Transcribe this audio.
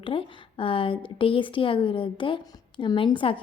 ಟೇಸ್ಟಿಯಾಗೂ ಇರುತ್ತೆ. ಮೆಣಸು ಹಾಕಿ.